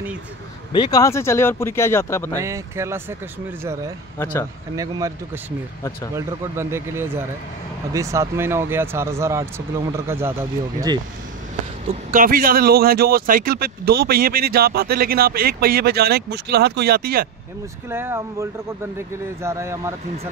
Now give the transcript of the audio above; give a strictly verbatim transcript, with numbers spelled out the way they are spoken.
भैया, कहाँ से चले और पूरी क्या यात्रा बताएं? मैं केरला से कश्मीर जा रहा है। अच्छा। कन्याकुमारी टू कश्मीर। अच्छा। बल्डरकोट बंदे के लिए जा रहे हैं। अभी सात महीना हो गया, चार हज़ार आठ सौ किलोमीटर का ज़्यादा भी हो गया। जी, तो काफ़ी ज़्यादा लोग हैं जो वो साइकिल पे दो पहिए पे नहीं जा पाते, लेकिन आप एक पहिए पे जा रहे हैं। मुश्किल कोई आती है? ये मुश्किल है, हम बोल्डर कोट बंदे के लिए जा रहे हैं, हमारा तीन साल।